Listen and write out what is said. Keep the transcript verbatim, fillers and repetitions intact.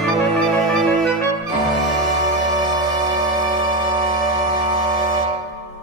(no speech)